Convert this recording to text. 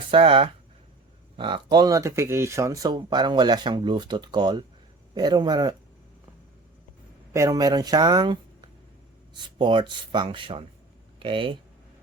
Sa call notification, so parang wala siyang Bluetooth call. Pero meron siyang sports function. Okay?